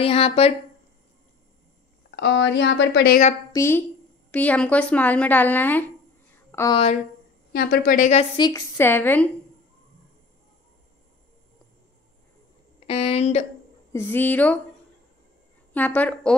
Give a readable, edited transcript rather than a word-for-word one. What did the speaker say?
यहाँ पर पड़ेगा पी, पी हमको स्मॉल में डालना है। और यहाँ पर पड़ेगा 6 7 एंड 0, यहाँ पर।